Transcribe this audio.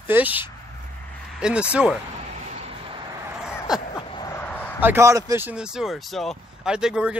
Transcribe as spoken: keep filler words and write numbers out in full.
Fish in the sewer. I caught a fish in the sewer, so I think we're gonna.